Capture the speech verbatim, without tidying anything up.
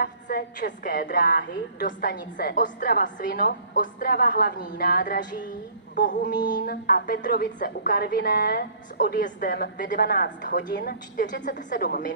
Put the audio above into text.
České dráhy do stanice Ostrava Svinov, Ostrava hlavní nádraží, Bohumín a Petrovice u Karviné s odjezdem ve dvanáct hodin čtyřicet sedm minut.